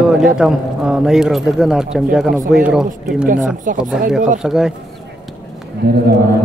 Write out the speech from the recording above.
Летом на играх Дыгына Артем Дьяконов выиграл именно по борьбе хапсагай.